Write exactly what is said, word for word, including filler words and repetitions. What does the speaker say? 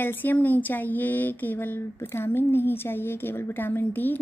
Calcium नहीं चाहिए, केवल विटामिन नहीं चाहिए, केवल विटामिन डी।